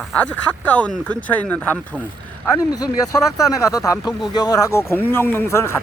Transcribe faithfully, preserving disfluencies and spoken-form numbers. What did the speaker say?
아주 가까운 근처에 있는 단풍. 아니 무슨 이게 설악산에 가서 단풍 구경을 하고 공룡능선을.